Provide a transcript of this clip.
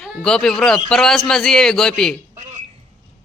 ગોપી પ્રવાસમાં જઈ આવી ગોપી.